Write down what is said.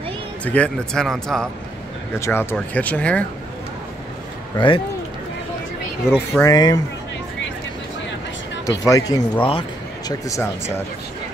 To get in the tent on top, you got your outdoor kitchen here, right? Little frame, the Viking rock. Check this out inside.